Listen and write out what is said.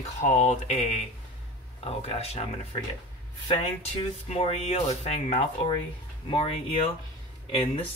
Called a, oh gosh, now I'm gonna forget, fangtooth moray eel or fang mouth moray eel. And this